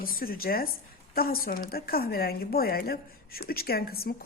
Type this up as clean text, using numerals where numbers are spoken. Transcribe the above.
Süreceğiz. Daha sonra da kahverengi boyayla şu üçgen kısmı.